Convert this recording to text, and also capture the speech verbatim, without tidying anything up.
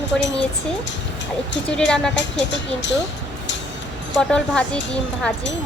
করে নিয়েছি। আর এই খিচুড়ি রান্নাটা খেতে কিন্তু পটল ভাজি, ডিম ভাজি।